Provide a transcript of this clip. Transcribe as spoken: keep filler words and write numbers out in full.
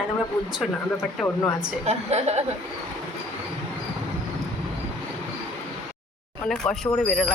তোমরা বুঝছো না, ব্যাপারটা অন্য আছে। অনেক কষ্ট করে বেরোলাম।